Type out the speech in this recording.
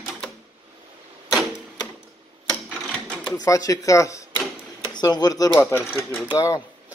Face ca să învârtă roata respectivă, da?